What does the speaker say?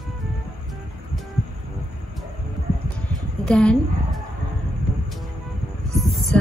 Then, sa